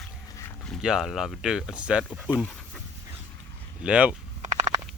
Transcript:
ทุ่งหญ้าลาเวนเดอร์อันแสนอบอุ่น แล้ว